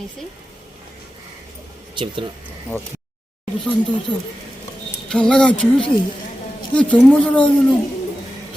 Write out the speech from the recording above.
చెప్తున్నా. సంతోషం చల్లగా చూసి ఈ 9 రోజులు.